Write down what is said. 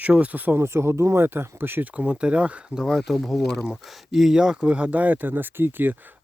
Що ви стосовно цього думаєте? Пишіть в коментарях, давайте обговоримо. І як ви гадаєте, наскільки